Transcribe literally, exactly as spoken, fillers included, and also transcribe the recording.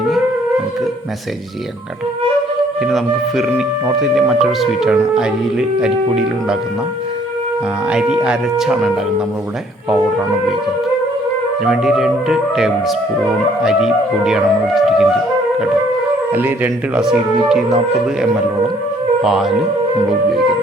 നമുക്ക് മെസ്സേജ് ചെയ്യാം കേട്ടോ. പിന്നെ നമുക്ക് ഫിർണി, നോർത്ത് ഇന്ത്യൻ മറ്റൊരു സ്വീറ്റാണ്. അരിയിൽ അരിപ്പൊടിയിൽ ഉണ്ടാക്കുന്ന, അരി അരച്ചാണ് ഉണ്ടാക്കുന്നത്. നമ്മളിവിടെ പൗഡറാണ് ഉപയോഗിക്കുന്നത്. അതിനുവേണ്ടി രണ്ട് ടേബിൾ സ്പൂൺ അരി പൊടിയാണ് നമ്മൾ എടുത്തിരിക്കുന്നത് കേട്ടോ. അതിൽ രണ്ട് ഗ്ലാസ് ഇരുന്നൂറ്റി നാൽപ്പത് എം എല്ലോളം പാല് നമ്മൾ ഉപയോഗിക്കുന്നത്.